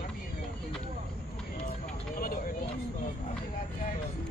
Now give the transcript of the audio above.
I'm gonna do it early.